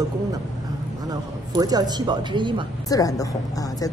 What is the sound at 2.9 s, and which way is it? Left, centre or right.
A woman's voice, centre.